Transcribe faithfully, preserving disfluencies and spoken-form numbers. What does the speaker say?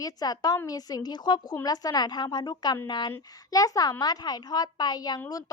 วิตจะต้องมีสิ่งที่ควบคุมลักษณะทางพันธุกรรมนั้น และสามารถถ่ายทอดไปยังรุ่น